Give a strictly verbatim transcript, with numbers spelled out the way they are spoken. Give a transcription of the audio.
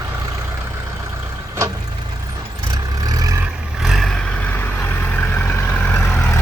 (no speech)